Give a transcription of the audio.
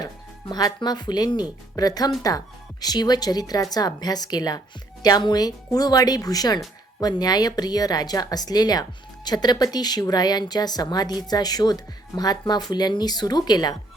महात्मा फुलेंनी प्रथमतः शिवचरित्राचा अभ्यास केला. त्यामुळे कुळवाडी भूषण व न्यायप्रिय राजा असलेल्या छत्रपती शिवरायांच्या समाधीचा शोध महात्मा फुल्यांनी सुरू केला.